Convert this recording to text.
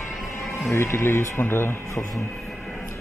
வீட்டுக்குள்ளே யூஸ் பண்ணுற.